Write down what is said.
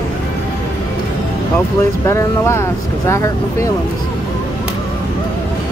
Hopefully it's better than the last, because that hurt my feelings.